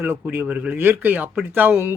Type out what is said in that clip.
சொல்லக்கூடியவர்கள். இயற்கை அப்படித்தான்.